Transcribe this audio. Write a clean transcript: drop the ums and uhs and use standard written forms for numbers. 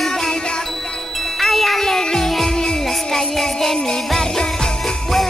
Hay alegría en las calles de mi barrio.